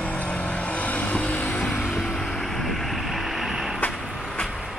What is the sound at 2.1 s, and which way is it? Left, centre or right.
Vehicle, centre.